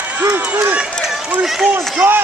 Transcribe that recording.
2, 3, 3, 4, drive.